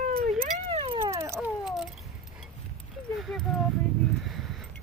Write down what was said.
Yeah. Oh. He's gonna be baby.